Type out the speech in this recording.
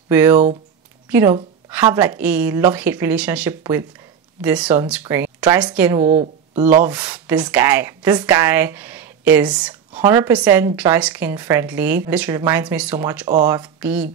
will, you know, have like a love-hate relationship with this sunscreen. Dry skin will love this guy. This guy is 100% dry skin friendly. This reminds me so much of the